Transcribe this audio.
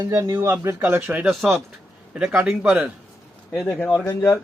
New update collection, এটা soft, এটা cutting পারের। এই দেখেন অর্গানজার।